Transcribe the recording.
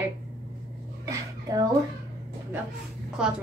Go. Go. Claws.